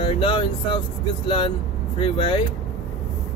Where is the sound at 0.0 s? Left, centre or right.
Centre.